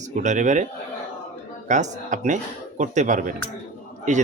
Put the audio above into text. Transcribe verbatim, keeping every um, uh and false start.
স্ক্রুড্রাইভারে কাজ আপনি করতে পারবেন। এই যে।